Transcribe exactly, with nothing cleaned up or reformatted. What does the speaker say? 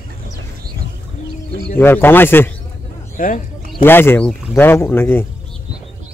এবার কমাইছে। হ্যাঁ, কি আছে বড় নাকি?